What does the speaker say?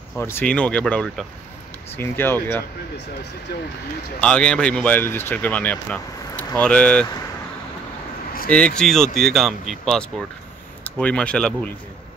और सीन हो गया बड़ा उल्टा। सीन क्या हो गया, आ गए हैं भाई मोबाइल रजिस्टर करवाने अपना। और एक चीज़ होती है काम की, पासपोर्ट, वही माशाल्लाह भूल गए।